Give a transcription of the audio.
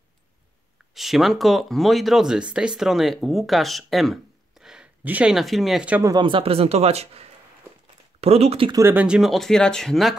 Siemanko moi drodzy, z tej strony Łukasz M. Dzisiaj na filmie chciałbym Wam zaprezentować produkty, które będziemy otwierać na